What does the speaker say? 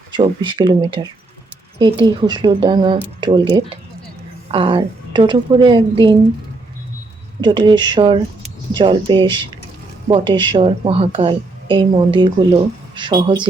24 kilometre. এটি হুসলুডাঙ্গা tollgate. আর টোটো করে একদিন জটিলেশ্বর, জল্পেশ, বটেশ্বর, মহাকাল এই মন্দিরগুলো সহজে।